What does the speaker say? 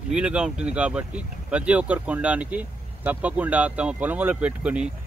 వీలుగా ఉంటుంది. కాబట్టి ప్రతి ఒక్కరు కొనడానికి తప్పకుండా తమ పొలంలో పెట్టుకుని.